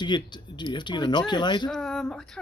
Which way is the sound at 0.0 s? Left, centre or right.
Centre.